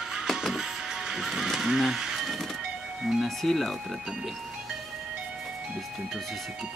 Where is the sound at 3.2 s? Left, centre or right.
Centre.